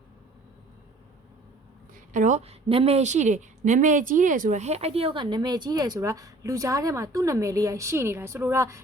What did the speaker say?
အဲ့တော့နာမည်ရှိတယ်နာမည်ကြီးတယ်ဆိုတာဟဲ့အဲ့တယောက်ကနာမည်ကြီးတယ်ဆိုတာလူကြားထဲမှာသူ့နာမည်လေးကရှိနေတာဆိုလိုတာ။